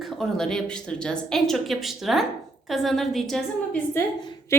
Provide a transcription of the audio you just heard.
Oralara yapıştıracağız. En çok yapıştıran kazanır diyeceğiz ama biz de.